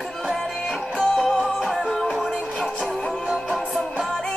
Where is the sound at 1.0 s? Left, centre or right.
Centre.